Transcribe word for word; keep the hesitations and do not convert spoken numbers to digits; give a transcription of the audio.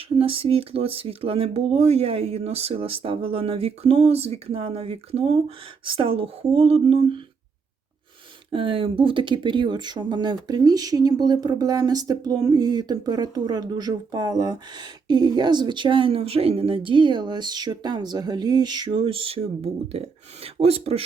На світло, світла не було, я її носила, ставила на вікно, з вікна на вікно, стало холодно. Е, Був такий період, що в мене в приміщенні були проблеми з теплом і температура дуже впала. І я, звичайно, вже й не надіялась, що там взагалі щось буде. Ось пройшло.